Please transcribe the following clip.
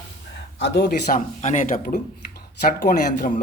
అధో దిశాం అనేటప్పుడు షట్కోణ యంత్రంలో.